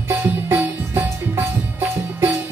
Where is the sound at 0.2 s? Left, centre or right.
Right.